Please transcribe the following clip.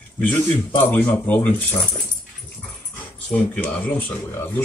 Međutim, Pablo ima problem sa svojom kilažom, sa gojaznošću.